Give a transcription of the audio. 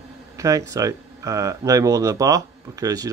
Okay, so no more than a bar, because you